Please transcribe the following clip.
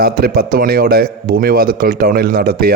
രാത്രി 10 മണിയോടെ ഭൂമിവാതുക്കൽ ടൗണിൽ നടത്തിയ.